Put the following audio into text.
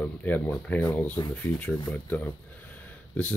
add more panels in the future. But this